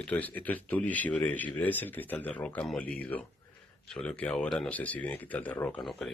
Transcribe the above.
Esto es Tuli Gibré. Gibré es el cristal de roca molido. Solo que ahora no sé si viene cristal de roca, no creo.